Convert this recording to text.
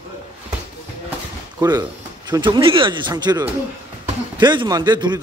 그래. 천천히 움직여야지, 상체를. 대주면 안 돼, 둘이.